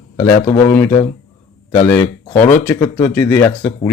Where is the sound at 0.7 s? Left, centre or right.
Centre.